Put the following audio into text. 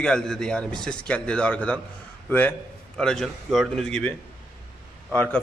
Geldi dedi, yani bir ses geldi dedi arkadan ve aracın gördüğünüz gibi arka